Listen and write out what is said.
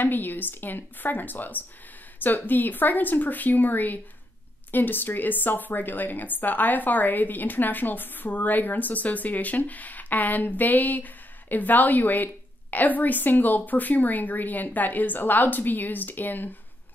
Be used in fragrance oils. So the fragrance and perfumery industry is self-regulating. It's the IFRA, the International Fragrance Association, and they evaluate every single perfumery ingredient that is allowed to be used in